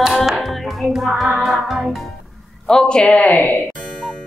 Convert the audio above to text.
バイバイ。 OK。